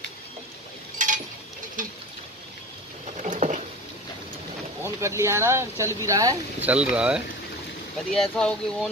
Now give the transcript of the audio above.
On कर लिया ना, चल भी रहा है, चल रहा है। कभी ऐसा हो कि ऑन।